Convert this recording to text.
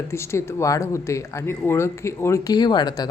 प्रतिष्ठेत वाढ होते आणि ओळखीही वाढतात.